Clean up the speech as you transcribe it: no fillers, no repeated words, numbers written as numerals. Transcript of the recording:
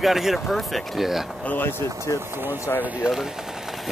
Got to hit it perfect. Yeah. Otherwise it tips to one side or the other.